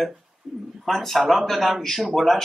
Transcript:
من سلام دادم، ایشون بلند.